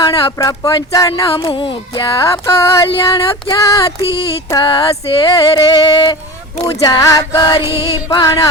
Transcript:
પ્રપંચ ન મૂક્યા, કલ્યાણ ક્યાંથી થશે રે? પૂજા કરી પણ.